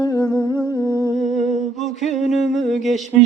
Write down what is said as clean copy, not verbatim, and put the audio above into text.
Bugünümü geçmiş.